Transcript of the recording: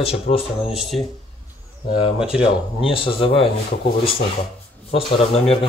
Просто нанести материал, не создавая никакого рисунка. Просто равномерный.